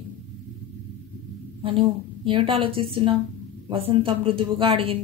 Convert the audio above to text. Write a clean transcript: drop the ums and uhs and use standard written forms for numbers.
మను, ఏమిటి ఆలోచిస్తున్నావు? వసంత మృదువుగా అడిగింది.